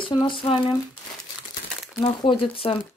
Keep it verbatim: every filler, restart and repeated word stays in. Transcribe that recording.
У нас с вами находится.